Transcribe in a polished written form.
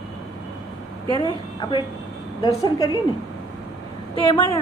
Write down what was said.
ત્યારે આપણે દર્શન કરીએ ને તો એમાં.